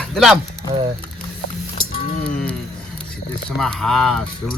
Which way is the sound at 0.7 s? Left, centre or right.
Centre.